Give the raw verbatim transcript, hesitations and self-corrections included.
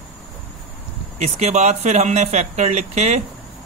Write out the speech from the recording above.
इसके बाद फिर हमने फैक्टर लिखे।